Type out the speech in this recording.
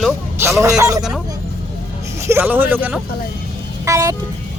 কালো হয়ে গেল কেন? কালো হইলো কেন? আরে।